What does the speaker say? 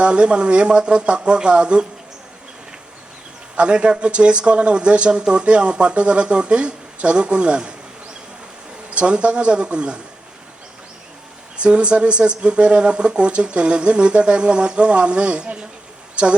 మనం ఏమాత్రం తక్కువ కాదు అనేటట్లు చేసుకోవాలనే ఉద్దేశంతో ఆమె పట్టుదలతోటి చదువుకుందాన్ని, సొంతంగా చదువుకుందాన్ని. Civil services prepare అయినప్పుడు కోచింగ్కి వెళ్ళింది. మిగతా టైంలో మాత్రం ఆమె చదువు.